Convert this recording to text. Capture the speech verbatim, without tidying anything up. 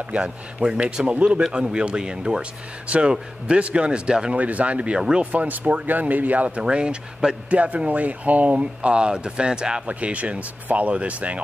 Gun, which makes them a little bit unwieldy indoors. So this gun is definitely designed to be a real fun sport gun, maybe out at the range, but definitely home uh, defense applications follow this thing.